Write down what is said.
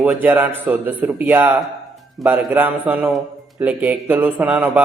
9810 રૂપિયા. 12 ગ્રામ સોનું એટલે કે 1 તોલું સોનાનો ભાવ.